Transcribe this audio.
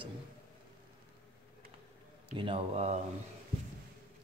You know,